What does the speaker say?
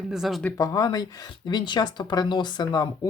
Не завжди поганий. Він часто приносить нам.